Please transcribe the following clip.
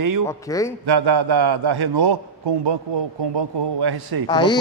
Ok. Da Renault com o banco RCI. Aí,